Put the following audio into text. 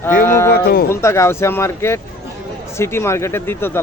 কত? Bhulta Gausia market, city মার্কেটের দ্বিতীয়।